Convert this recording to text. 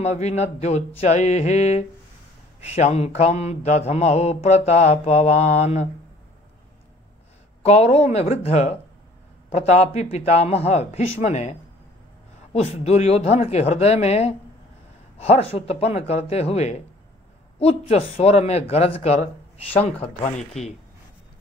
विनद्योच्चैः शंखं दधमौ प्रतापवान। कौरवों में वृद्ध प्रतापी पितामह भीष्म ने उस दुर्योधन के हृदय में हर्ष उत्पन्न करते हुए उच्च स्वर में गरज कर शंख ध्वनि की।